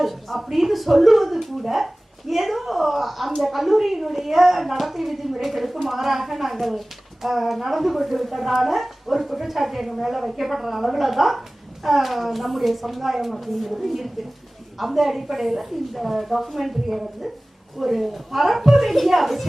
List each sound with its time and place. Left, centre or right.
0.0 s a woman's voice: centre